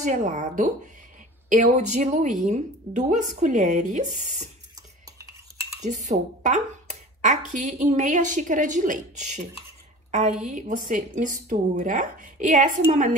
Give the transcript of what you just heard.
Gelado, eu diluí 2 colheres de sopa aqui em meia xícara de leite. Aí, você mistura, e essa é uma maneira.